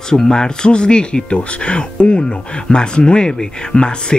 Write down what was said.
Sumar sus dígitos. 1 más 9 más